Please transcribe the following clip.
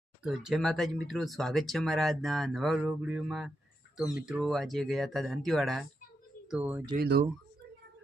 તો જય માતાજી મિત્રો, સ્વાગત છે મારા આજના નવા વ્લોગ વિડીયોમાં. તો મિત્રો, આજે ગયા હતા દાંતીવાડા, તો જોઈ લો.